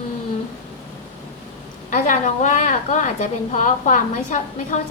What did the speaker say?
อาจารย์มองว่าก็อาจจะเป็นเพราะความไม่เข้า